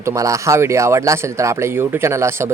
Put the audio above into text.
तुम्हाला हा व्हिडिओ आवडला असेल तर आपल्या यूट्यूब चॅनलला सब.